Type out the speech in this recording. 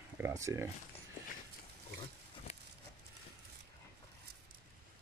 Grazie.